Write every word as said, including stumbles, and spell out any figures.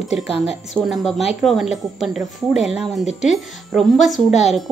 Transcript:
கொடுத்துருக்காங்க. ஸோ நம்ம micro ஓவனில் cook பண்ணுற ஃபுட் எல்லாம் வந்துட்டு ரொம்ப சூடாக இருக்கும்.